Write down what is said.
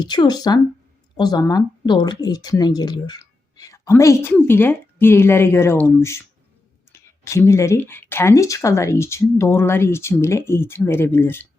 Eğitiyorsan o zaman doğruluk eğitimden geliyor. Ama eğitim bile bireylere göre olmuş. Kimileri kendi çıkarları için, doğruları için bile eğitim verebilir.